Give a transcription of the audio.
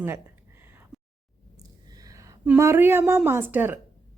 Mariyamma master.